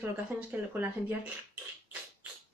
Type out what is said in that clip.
Que lo que hacen es que con las encías.